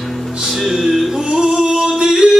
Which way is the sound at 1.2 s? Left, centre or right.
Centre.